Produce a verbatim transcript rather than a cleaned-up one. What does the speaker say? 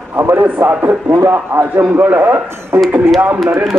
हमारे साथ पूरा आजमगढ़ है, देख लिया हम नरेंद्र।